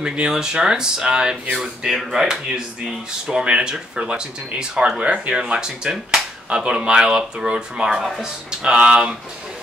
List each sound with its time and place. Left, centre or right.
0.0 s speech: centre
3.3 s speech: centre